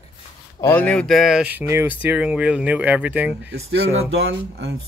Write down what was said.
All new dash, new steering wheel, new everything. It's still not done. I'm